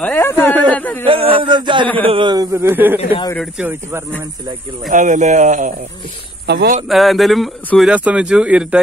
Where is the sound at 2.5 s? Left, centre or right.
Right.